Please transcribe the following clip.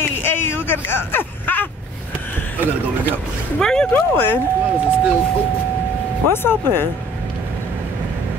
Hey, we gotta go. I gotta go back up. Where are you going? It's still open. What's open?